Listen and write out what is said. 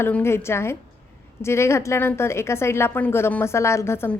घालून घ्यायचे आहेत. जिरे घातल्यानंतर एका साईडला आपण गरम मसाला अर्धा चमचा.